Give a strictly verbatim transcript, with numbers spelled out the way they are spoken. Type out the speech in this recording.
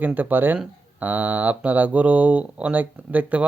কিনতে পারেন। আপনারা গরু অনেক দেখতে।